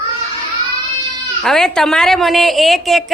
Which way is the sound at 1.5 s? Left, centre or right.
Centre.